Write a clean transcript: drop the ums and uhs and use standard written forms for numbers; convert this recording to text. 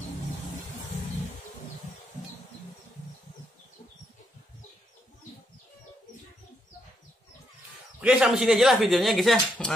Oke, sampai sini aja lah videonya guys ya.